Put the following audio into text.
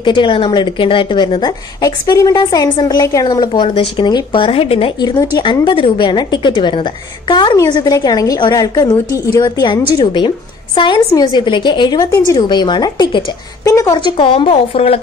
ടിക്കറ്റുകളാണ് നമ്മൾ എടുക്കേണ്ടതായിട്ട് വരുന്നത്. Experimental science സെന്ററിലേക്കാണ് നമ്മൾ പോകാൻ ഉദ്ദേശിക്കുന്നതെങ്കിൽ പെർ ഹെഡിന് 250 രൂപയാണ് ടിക്കറ്റ് വരുന്നത്. കാർ മ്യൂസിയത്തിലേക്കാണെങ്കിൽ ഒരാൾക്ക് 125 രൂപയും സയൻസ് മ്യൂസിയത്തിലേക്ക് 75 രൂപയുമാണ് ടിക്കറ്റ്. പിന്നെ കുറച്ച് കോംബോ ഓഫറുകളൊക്കെ.